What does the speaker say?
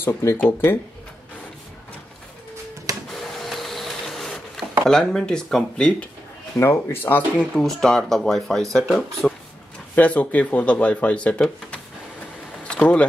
So click OK. Alignment is complete. Now it's asking to start the Wi-Fi setup. So press OK for the Wi-Fi setup. Scroll